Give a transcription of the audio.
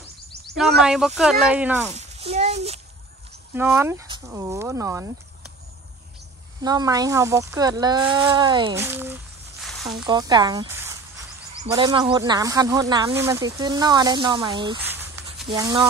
หน่อไม้บ่เกิดเลยพี่น้อง หนอน โอ้ หนอน หน่อไม้เฮาบ่เกิดเลย ทางเกาะกลาง บ่ได้มาหดน้ำ คันหดน้ำนี่มันสิขึ้นหน่อได้ หน่อไม้ เลี้ยงหน่